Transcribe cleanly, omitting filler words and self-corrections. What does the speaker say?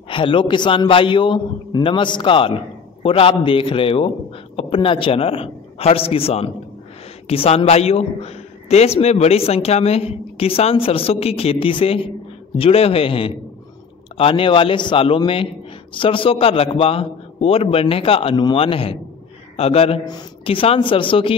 Hello किसान भाइयों, नमस्कार। और आप देख रहे हो अपना चैनल हर्ष किसान। किसान भाइयों, देश में बड़ी संख्या में किसान सरसों की खेती से जुड़े हुए हैं। आने वाले सालों में सरसों का रकबा और बढ़ने का अनुमान है। अगर किसान सरसों की